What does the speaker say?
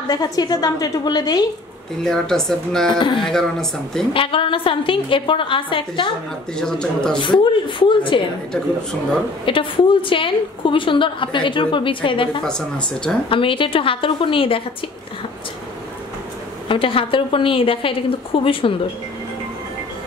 দেখাচ্ছি, এটার দামটা একটু বলে দেই। তিন লেয়ারটা আছে আপনার 11 আনা সামথিং। 11 আনা সামথিং। এরপর আছে একটা 38,000 টাকার মতো আসবে। ফুল চেন। এটা খুব সুন্দর, এটা ফুল চেন, খুবই সুন্দর। আপনি এটার উপর বিছাই দেখান। পাঁচ আনা আছে এটা। আমি এটা একটু হাতের উপর নিয়ে দেখাচ্ছি। আচ্ছা, আমি এটা হাতের উপর নিয়ে দেখাই, এটা কিন্তু খুবই সুন্দর।